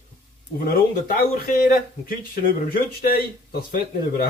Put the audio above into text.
Auf einen runden Teller kehren, am gescheitsten über dem Schüttstein, das Fett nicht über den